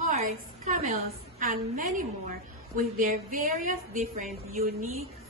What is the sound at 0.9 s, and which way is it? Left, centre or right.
A woman's voice, right.